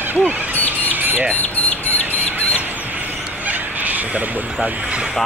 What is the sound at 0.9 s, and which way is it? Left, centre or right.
Squawk, right.